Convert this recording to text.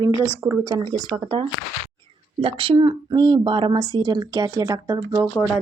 ವಿಂಡ್ರಸ್ ಕೂರ್ಗು ಚಾನಲ್ಗೆ ಸ್ವಾಗತ. ಲಕ್ಷ್ಮೀ ಬಾರಮ್ಮ ಸೀರಿಯಲ್ ಖ್ಯಾತಿಯ ಡಾಕ್ಟರ್ ಬ್ರೋಗೌಡ.